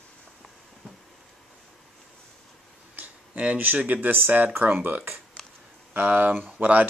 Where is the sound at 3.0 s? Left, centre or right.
Right.